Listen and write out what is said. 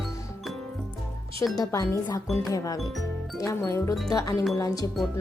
शुद्ध पाणी झाकून ठेवावे. यामुळे वृद्ध आणि मुलांचे पोट.